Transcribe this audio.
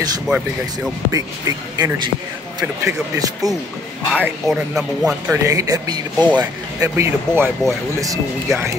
It's your boy Big XL, Big Big Energy. Finna pick up this food. All right, order number 138. That be the boy. That be the boy, boy. Well, let's see what we got here.